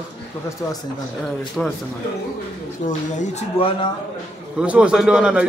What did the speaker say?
Tokasi 350. 350. So ya YouTube wana. So osali wana na.